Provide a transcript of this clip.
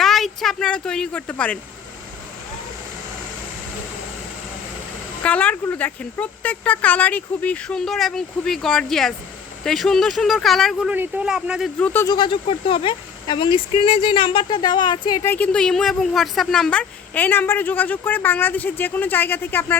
যা ইচ্ছা আপনারা তৈরি করতে পারেন। কালারগুলো দেখেন, প্রত্যেকটা কালারই খুবই সুন্দর এবং খুবই গর্জিয়াস। তো এই সুন্দর সুন্দর কালারগুলো নিতে হলে আপনাদের দ্রুত যোগাযোগ করতে হবে এবং স্ক্রিনে যে নাম্বারটা দেওয়া আছে এটাই কিন্তু ইমো এবং হোয়াটসঅ্যাপ নাম্বার। এই নাম্বারে যোগাযোগ করে বাংলাদেশের যে কোনো জায়গা থেকে আপনারা।